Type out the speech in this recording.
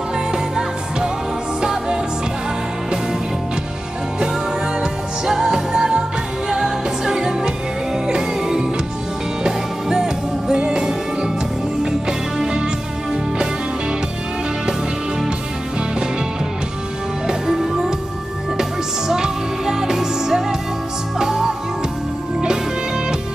In that slow southern style. A new religion that'll bring you to your knees. Black velvet, if you please. Every move and every song that he sings for you.